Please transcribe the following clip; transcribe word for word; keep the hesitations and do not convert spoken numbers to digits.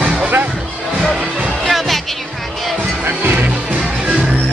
What's that? Throw it back in your pocket.